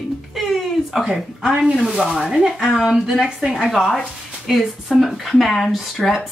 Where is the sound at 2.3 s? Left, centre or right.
Centre.